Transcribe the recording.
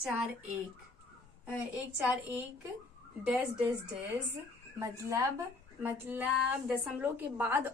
1 41 1 4 1 dash dash dash, मतलब दशमलव के बाद।